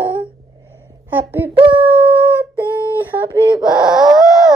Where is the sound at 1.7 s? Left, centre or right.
Centre.